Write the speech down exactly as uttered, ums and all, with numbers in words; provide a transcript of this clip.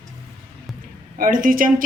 અડધી ચમચી.